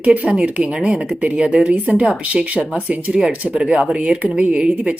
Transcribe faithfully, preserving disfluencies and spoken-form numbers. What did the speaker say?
Cricket fan இருக்கீங்கன்னு எனக்கு தெரியாது. ரீசெண்டாக அபிஷேக் சர்மா செஞ்சுரி அடிச்ச பிறகு அவர் ஏற்கனவே எழுதி வச்ச.